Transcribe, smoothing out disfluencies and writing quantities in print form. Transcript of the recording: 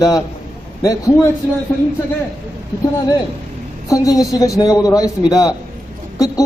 네, 구호 외치면서 힘차게 규탄하는 상징의식을 진행해 보도록 하겠습니다. 끝곡.